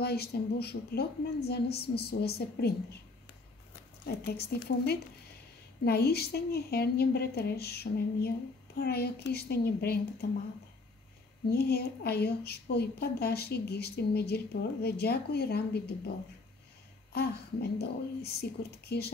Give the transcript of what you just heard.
Ishte mbushur plot me nxënës, mësues e prindër. Dhe teksti i fundit, na ishte një herë një mbretëreshë shumë e mirë, por ajo kishte një brengë të madhe. Një herë ajo shpoi pa dashje gishtin me gjilpërë dhe gjaku i ra mbi dëborë. Ah, mendoi, sikur të kisha.